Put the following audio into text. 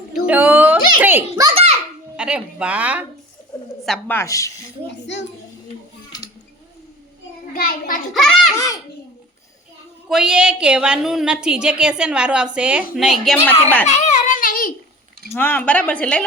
2, 3. અરે વાહ, શાબાશ. કોઈએ કહેવાનું નથી, જે કહેશે ને વારો આવશે નહીં, ગેમમાંથી બહાર. હા, બરાબર છે, લઈ લો.